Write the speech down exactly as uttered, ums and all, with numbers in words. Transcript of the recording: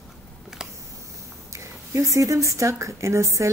You see them stuck in a cell.